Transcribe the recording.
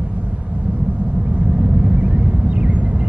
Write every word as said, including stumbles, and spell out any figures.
(no speech)